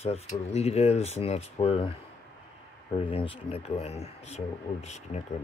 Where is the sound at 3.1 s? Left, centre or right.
Left.